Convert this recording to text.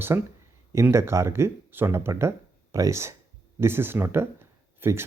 இந்த காருக்கு சொன்னப்பட்ட price. This is not a fix.